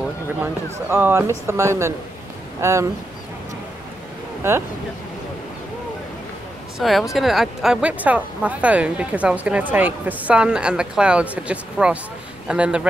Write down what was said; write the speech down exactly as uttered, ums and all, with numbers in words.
It reminds us. Oh, I missed the moment. Um, huh? Sorry, I was gonna. I, I whipped out my phone because I was gonna take the sun and the clouds had just crossed, and then the